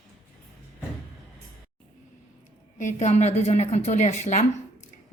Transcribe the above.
এই তো আমরা দুজন এখন চলে আসলাম।